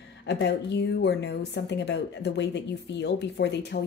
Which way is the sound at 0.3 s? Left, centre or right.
Left.